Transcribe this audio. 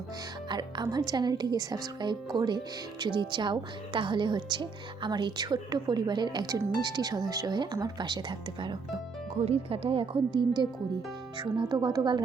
আর আমার চ্যানেলটিকে সাবস্ক্রাইব করে যদি চাও তাহলে হচ্ছে আমার এই ছোট্ট পরিবারের একজন মিষ্টি সদস্য হয়ে আমার পাশে থাকতে পারো। ঘড়ির কাঁটায় এখন 3:20। সোনা তো গতকাল।